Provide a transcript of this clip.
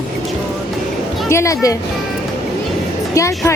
Gel hadi. Gel.